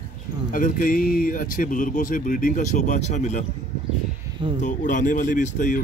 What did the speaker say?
अगर कहीं अच्छे बुजुर्गों से ब्रीडिंग का शोबा अच्छा मिला तो उड़ाने वाले भी इस तरह ही।